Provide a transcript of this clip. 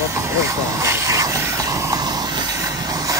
Erittäin.